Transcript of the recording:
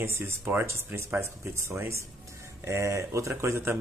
Esse esporte, as principais competições. Outra coisa também.